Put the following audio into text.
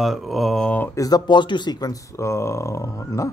Is the positive sequence, na?